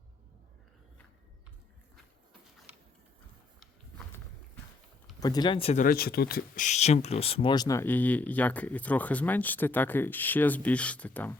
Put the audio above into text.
По ділянці, до речі, тут з чим плюс. Можна її як і трохи зменшити, так і ще збільшити там.